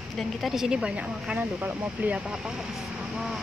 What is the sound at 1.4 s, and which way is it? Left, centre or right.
Speech, right.